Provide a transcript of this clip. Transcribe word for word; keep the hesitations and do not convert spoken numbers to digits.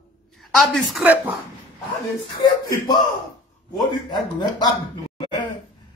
I be scraper. I dey scrape the ball. What is I go back?